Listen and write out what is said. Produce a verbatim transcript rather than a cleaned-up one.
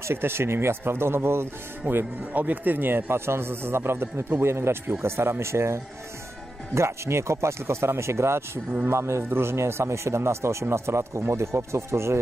Krzyk też się nie mija z prawdą, no bo mówię, obiektywnie patrząc, to naprawdę my próbujemy grać w piłkę, staramy się grać, nie kopać, tylko staramy się grać. Mamy w drużynie samych siedemnasto-osiemnastolatków, młodych chłopców, którzy